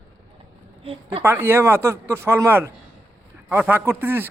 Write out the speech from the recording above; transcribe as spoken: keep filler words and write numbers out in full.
তুই ইয়ে মা, তোর তোর সল মার, আবার ফাঁক করতেছিস।